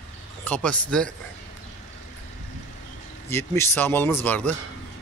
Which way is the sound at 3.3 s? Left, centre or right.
Centre.